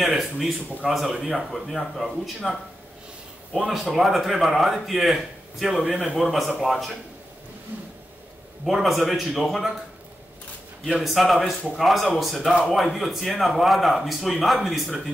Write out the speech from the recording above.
Mjere nisu pokazale nikakav učinak. Ono što vlada treba raditi je cijelo vrijeme borba za plaće, borba za veći dohodak, jer je sada već pokazalo se da ovaj dio cijena vlada ni svojim administrativnim